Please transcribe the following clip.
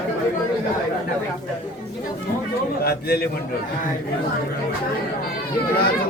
गाजलेले मंडळ.